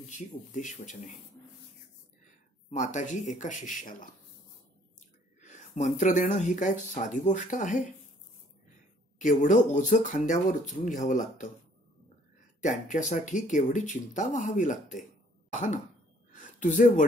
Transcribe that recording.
उपदेश वचने. माताजी एका शिष्याला. मंत्र देणं ही काय साधी गोष्ट आहे? केवढं ओझं खांद्यावर उचलून घ्यावं लागतं, त्यांच्यासाठी केवढी चिंता व्हावी लागते. पहा ना, तुझे.